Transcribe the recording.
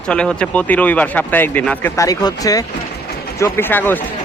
চলে হচ্ছে প্রতি রবিবার, সপ্তাহে একদিন। আজকের তারিখ হচ্ছে 24 আগস্ট।